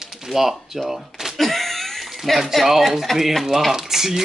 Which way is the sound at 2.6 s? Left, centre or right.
Centre.